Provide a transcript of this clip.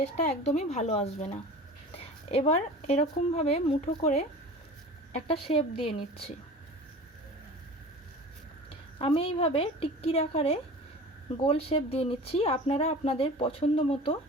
টেস্টটা একদমই ভালো আসবে না। এবার এরকমভাবে মুঠো করে একটা শেপ দিয়ে নিচ্ছি। আমি এইভাবে টিক্কির আকারে গোল শেপ দিয়ে নিচ্ছি। আপনারা আপনাদের পছন্দ মতো।